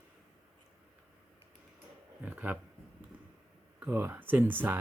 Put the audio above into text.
นะครับ ก็เส้นสาย